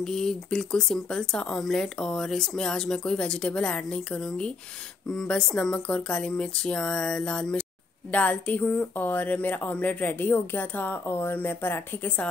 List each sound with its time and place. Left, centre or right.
0.0 s speech: centre; by 12.1 s left